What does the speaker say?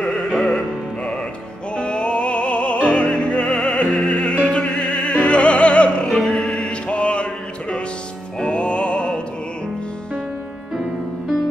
Element eingehüllt die Herrlichkeit des Vaters.